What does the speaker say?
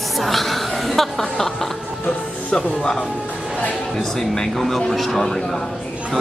So loud. Did it say mango milk or strawberry milk?